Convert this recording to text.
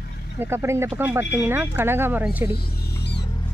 அதுக்கப்புறம் இந்த பக்கம் பார்த்தீங்கன்னா கனகாமரம் செடி.